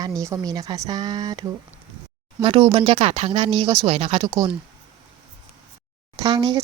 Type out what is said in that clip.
ด้านนี้ก็มีนะคะสาธุ มาดูบรรยากาศทางด้านนี้ก็สวยนะคะ ทุกคน ทางนี้ก็